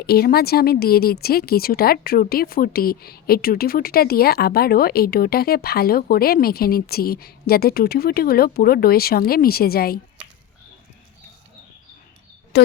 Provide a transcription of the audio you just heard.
এর মাঝে আমি দিয়ে দিচ্ছি কিছুটা টুটি ফুটি। এই টুটি ফুটিটা দিয়ে আবারও এই ডোটাকে ভালো করে মেখে নিচ্ছি, যাতে টুটি ফুটিগুলো পুরো ডোয়ের সঙ্গে মিশে যায়। তো।